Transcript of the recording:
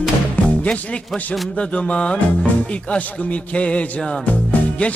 Gençlik başımda duman, ilk aşkım ilk heyecan. Genç.